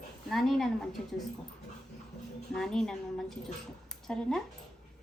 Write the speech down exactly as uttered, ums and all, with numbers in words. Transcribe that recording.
నాని నన్ను మంచిగా చూసుకో, నాని నన్ను మంచిగా చూసుకో, సరేనా?